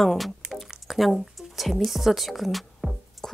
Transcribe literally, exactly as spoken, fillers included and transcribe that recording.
그냥 재밌어 지금.